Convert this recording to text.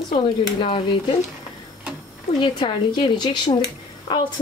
Ona göre ilave edin. Bu yeterli gelecek. Şimdi altını